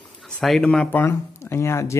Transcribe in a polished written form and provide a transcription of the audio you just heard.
સાઈડમાં પણ અહીંયા.